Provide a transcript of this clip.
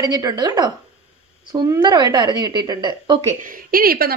അരഞ്ഞിട്ടുണ്ട് കേട്ടോ, സുന്ദരമായിട്ട് അരഞ്ഞു കിട്ടിയിട്ടുണ്ട്. ഓക്കെ, ഇനിയിപ്പം.